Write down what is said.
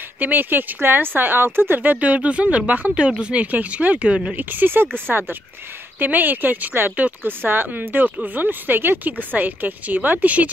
Demək, erkəkciklərin sayı 6-dır və 4 uzundur. Baxın, 4 uzun erkəkciklər görünür. İkisi isə qısadır. Demək, erkəkciklər 4 qısa, 4 uzun, üstəgəl 2 qısa erkəkciyi var. Dişicik.